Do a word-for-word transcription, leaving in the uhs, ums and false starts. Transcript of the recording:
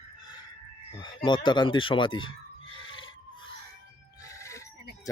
মহাত্মা গান্ধীর সমাধি।